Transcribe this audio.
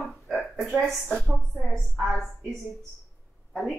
Address a process as, is it an